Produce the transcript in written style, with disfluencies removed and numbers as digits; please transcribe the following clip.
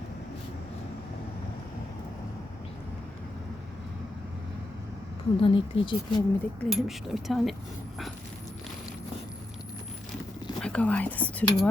Buradan ekleyeceklerimi de ekledim. Şurada bir tane Agavitis türü var.